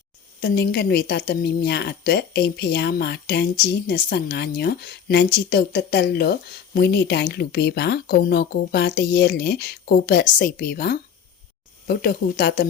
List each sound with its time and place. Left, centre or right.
0.3 s a woman's voice: left